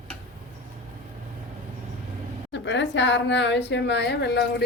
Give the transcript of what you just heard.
അപ്പോൾ ചാറിന് ആവശ്യമായ വെള്ളം കൂടി.